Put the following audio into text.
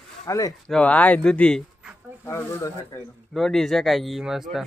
હાલે. જો આ દૂધી દોડી શેકાઈ ગઈ મસ્ત.